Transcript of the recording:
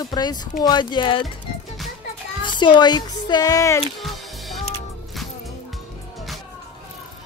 Происходит? Все, XL.